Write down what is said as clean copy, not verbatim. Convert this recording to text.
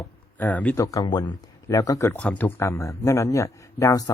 วิตกกังวล แล้วก็เกิดความทุกข์ตามมา ดังนั้นเนี่ยดาวเสา